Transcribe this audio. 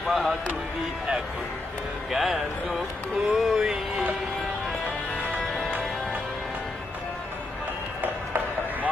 বাহাদুরি এখন গেল কই?